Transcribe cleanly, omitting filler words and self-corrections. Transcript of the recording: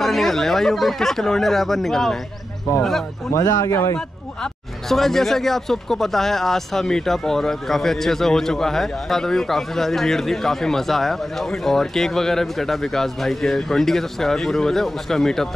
निकल रहे हैं भाई, वो किसके लोंडे रैपर निकल रहे हैं। वाह, मज़ा आ गया भाई। सो गाइस, जैसा कि आप सबको पता है आज था मीटअप और काफ़ी अच्छे से हो चुका है। साथ अभी काफ़ी सारी भीड़ थी, काफ़ी मज़ा आया और केक वगैरह भी कटा। विकास भाई के 20 के सब्सक्राइबर पूरे हुए थे, उसका मीटअप।